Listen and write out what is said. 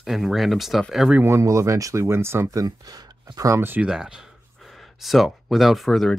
And random stuff. Everyone will eventually win something. I promise you that. So, without further